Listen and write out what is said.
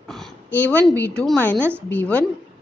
A1 B2 minus B1।